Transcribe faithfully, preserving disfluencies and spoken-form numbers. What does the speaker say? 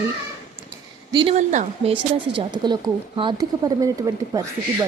దీనివలన మేషరాశి జాతకులకు ఆర్థికపరమైనటువంటి పరిస్థితి.